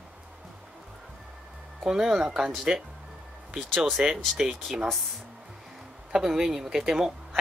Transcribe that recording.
このような感じで微調整していきます。多分上に向けても。